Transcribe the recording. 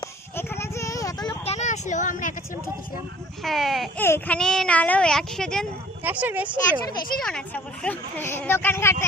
এখানে যে এত লোক কেন আসলো? আমরা একা ছিলাম, ঠিকই ছিলাম। হ্যাঁ, এখানে নাহলেও 100 জন, 100-র বেশি। 100-র বেশি জন আছে অবশ্য। দোকানঘাট।